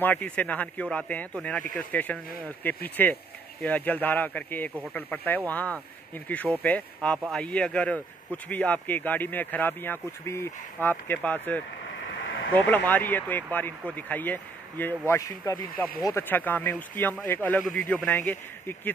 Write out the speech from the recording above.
माटी से नाहन की ओर आते हैं तो नैना टिकट स्टेशन के पीछे जलधारा करके एक होटल पड़ता है, वहाँ इनकी शॉप है। आप आइए, अगर कुछ भी आपके गाड़ी में खराबियाँ, कुछ भी आपके पास प्रॉब्लम आ रही है तो एक बार इनको दिखाइए। ये वॉशिंग का भी इनका बहुत अच्छा काम है, उसकी हम एक अलग वीडियो बनाएंगे कि।